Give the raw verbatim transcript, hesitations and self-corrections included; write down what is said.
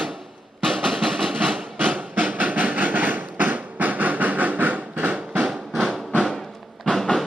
(no speech)